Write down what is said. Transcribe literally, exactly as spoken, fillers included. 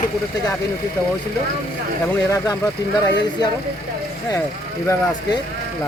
কোর্টের থেকে আগে নোটিশ দেওয়া হয়েছিল এবং এর আগে আমরা তিনবার আইয়া গেছি আরও। হ্যাঁ, এবার আজকে।